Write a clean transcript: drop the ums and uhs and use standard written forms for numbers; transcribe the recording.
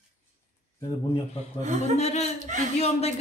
Ben de bunun yapraklarını. Bunları videomda.